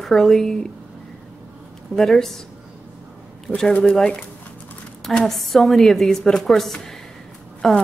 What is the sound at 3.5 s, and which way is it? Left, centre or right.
Speech, left.